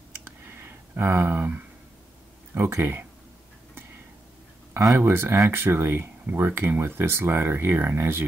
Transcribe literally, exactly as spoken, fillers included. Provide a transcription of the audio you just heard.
Um, okay. I was actually working with this ladder here, and as you